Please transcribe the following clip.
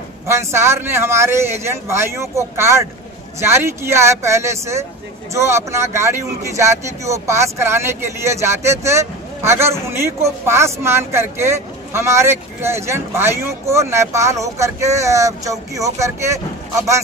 भंसार ने हमारे एजेंट भाइयों को कार्ड जारी किया है पहले से, जो अपना गाड़ी उनकी जाती थी वो पास कराने के लिए जाते थे। अगर उन्हीं को पास मान करके हमारे एजेंट भाइयों को नेपाल होकर के, चौकी होकर के अब।